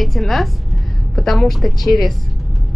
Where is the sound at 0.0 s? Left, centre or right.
Centre.